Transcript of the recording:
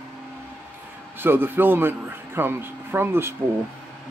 So the filament comes from the spool.